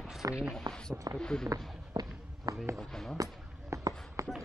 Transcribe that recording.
普通のソフトクリーム食べようかな。